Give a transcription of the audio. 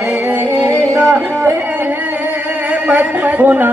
मत।